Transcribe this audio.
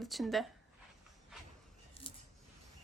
İçinde.